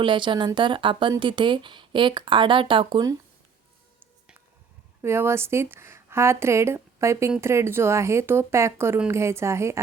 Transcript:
लावल्याच्यानंतर आपण तिथे एक आडा टाकून व्यवस्थित हा thread, piping thread जो आहे तो पॅक करून घ्यायचा आहे.